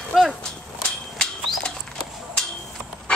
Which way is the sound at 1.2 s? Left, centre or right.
Centre.